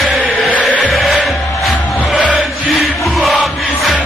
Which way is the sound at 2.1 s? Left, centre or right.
Centre.